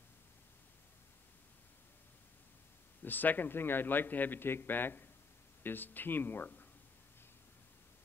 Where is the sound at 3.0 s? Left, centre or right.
Left.